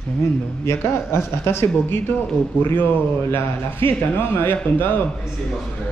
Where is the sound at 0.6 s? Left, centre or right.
Left.